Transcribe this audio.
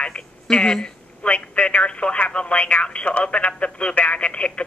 And like the nurse will have them laying out, and she'll open up the blue bag and take the